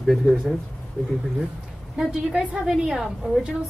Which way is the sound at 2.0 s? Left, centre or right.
Centre.